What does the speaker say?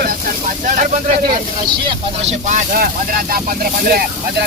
1500, 1505, 15, 10, 15, 15, 15.